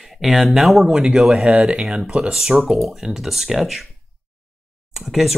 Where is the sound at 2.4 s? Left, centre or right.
Centre.